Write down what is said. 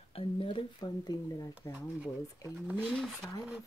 Another fun thing that I found was a mini xylophone.